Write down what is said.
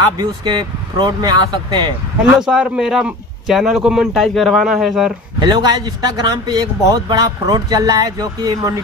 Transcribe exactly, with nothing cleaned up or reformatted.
आप भी उसके फ्रॉड में आ सकते हैं। हेलो सर, मेरा चैनल को मोनेटाइज करवाना है sir. Hello guys, Instagram पे एक बहुत बड़ा फ्रॉड चल रहा है जो कि।